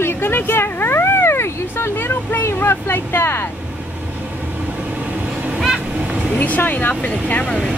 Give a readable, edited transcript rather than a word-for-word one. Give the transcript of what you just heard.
You're gonna get hurt. You're so little playing rough like that. He's showing off for the camera.